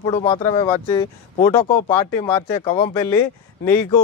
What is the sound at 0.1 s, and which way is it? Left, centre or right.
Speech, centre.